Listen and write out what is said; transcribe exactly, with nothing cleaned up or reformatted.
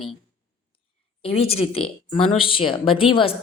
એવી જ રીતે મનુષ્ય બધી વસ્તુ.